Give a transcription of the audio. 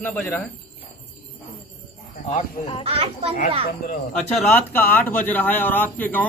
कितना बज रहा है? 8 बजे। 8:15। अच्छा, रात का 8 बज रहा है और आपके गांव।